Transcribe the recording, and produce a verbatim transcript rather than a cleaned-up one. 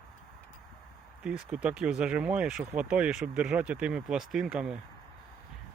Тиску так його зажимає, що хватає, щоб держати тими пластинками.